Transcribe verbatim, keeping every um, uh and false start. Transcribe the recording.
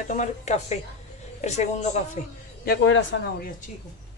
A tomar café, el segundo café. Voy a coger la zanahoria, chicos.